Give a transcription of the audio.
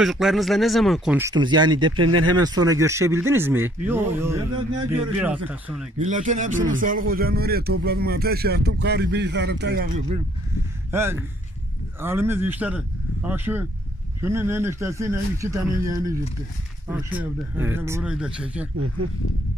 Çocuklarınızla ne zaman konuştunuz? Yani depremden hemen sonra görüşebildiniz mi? Yok yok. Ne Bir hafta sonra. Milletin hepsini sağlık ocağını oraya topladım, ateş yaktım, kar bir tarafta yakıyor. He, halimiz işte. Ha şunun eniştesiyle iki tane yeğeni gitti. Ha şu evde. Evet. Gel orayı da çeker.